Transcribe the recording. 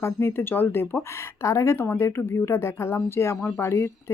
গাঁথনিতে জল দেবো। তার আগে তোমাদের একটু ভিউটা দেখালাম যে আমার বাড়ির।